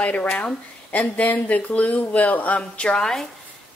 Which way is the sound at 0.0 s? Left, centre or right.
Left.